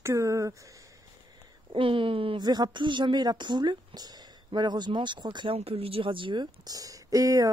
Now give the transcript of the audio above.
Que on verra plus jamais la poule. Malheureusement, je crois que là, on peut lui dire adieu. Et